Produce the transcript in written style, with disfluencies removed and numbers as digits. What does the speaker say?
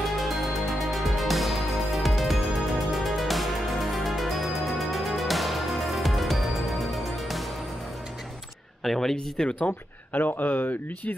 Allez, on va aller visiter le temple. Alors, l'utilisation